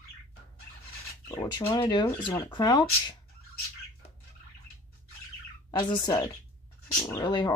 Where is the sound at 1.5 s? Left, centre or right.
Centre.